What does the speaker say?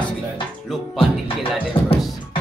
Look on the killer them wrist.